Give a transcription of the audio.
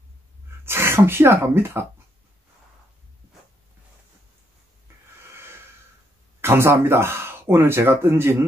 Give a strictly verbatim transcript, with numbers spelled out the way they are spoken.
참 희한합니다. 감사합니다. 오늘 제가 던진